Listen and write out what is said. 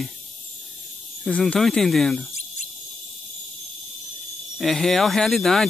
Vocês não estão entendendo. É real realidade.